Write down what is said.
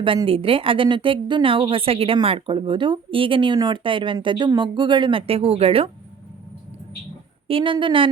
ಬಂದಿದ್ದರೆ ಅದನ್ನು ತೆಗೆದು ನಾವು ಹೊಸ ಗಿಡ ಮಾಡ್ಕೊಳ್ಬೋದು. ಈಗ ನೀವು ನೋಡ್ತಾ ಇರುವಂಥದ್ದು ಮೊಗ್ಗುಗಳು ಮತ್ತು ಹೂಗಳು. ಇನ್ನೊಂದು ನಾನು.